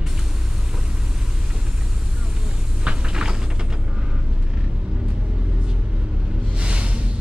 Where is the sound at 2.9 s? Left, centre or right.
Right.